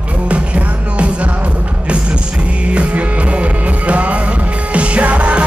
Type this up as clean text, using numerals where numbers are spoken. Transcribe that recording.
Blow the candles out just to see if you glow in the dark. Shout out.